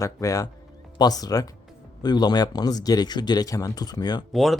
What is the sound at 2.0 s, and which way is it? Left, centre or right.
Speech, left.